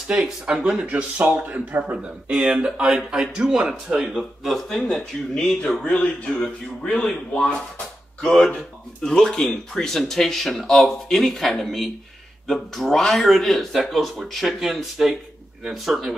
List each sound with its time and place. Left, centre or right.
0.1 s speech: centre
0.8 s speech: right
2.3 s speech: centre
4.1 s speech: centre
5.9 s speech: left
8.5 s speech: centre